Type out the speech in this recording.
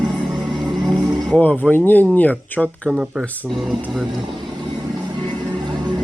О, "Войне нет", чітко написано, от видно.